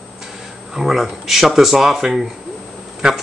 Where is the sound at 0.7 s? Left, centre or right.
Centre.